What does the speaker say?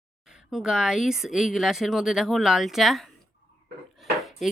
Guys, এই গ্লাসের মধ্যে দেখো লাল চা। এই।